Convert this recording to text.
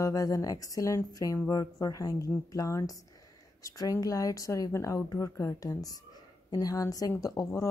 Serve as an excellent framework for hanging plants, string lights, or even outdoor curtains, enhancing the overall.